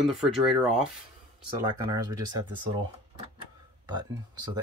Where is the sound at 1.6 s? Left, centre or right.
Centre.